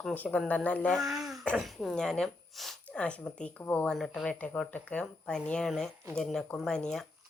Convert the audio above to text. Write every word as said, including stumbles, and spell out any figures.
സുഖം തന്നെയല്ലേ? ഞാൻ ആശുപത്രിക്ക് പോവാണ് കേട്ടോ, വേട്ടക്കോട്ടേക്ക്. പനിയാണ്, ജന്നക്കും പനിയാണ്.